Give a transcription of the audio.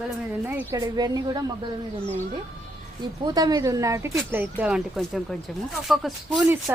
మొగ్గల మీద ఉన్నాయి. ఇక్కడ ఇవన్నీ కూడా మొగ్గల మీద ఉన్నాయండి. ఈ పూత మీద ఉన్నటికి ఇట్లా ఇద్దామంటే కొంచెం కొంచెము ఒక్కొక్క స్పూన్ ఇస్తాను.